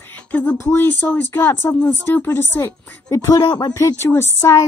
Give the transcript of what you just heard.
'Cause the police always got something stupid to say. They put out my picture with signs.